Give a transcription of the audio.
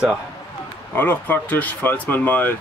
Da. Auch noch praktisch, falls man mal